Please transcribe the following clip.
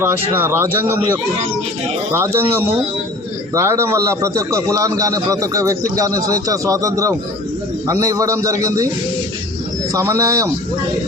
రాసిన రాజ్యాంగము రాయడం వల్ల ప్రతి ఒక్క కులానికి కానీ ప్రతి ఒక్క వ్యక్తికి కానీ స్వేచ్ఛ స్వాతంత్రం అన్నీ ఇవ్వడం జరిగింది. సమన్యాయం.